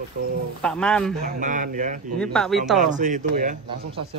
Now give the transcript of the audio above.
Soto Pak Man. Pak Man ya. Ini Pak Wito. Itu ya. Langsung saja.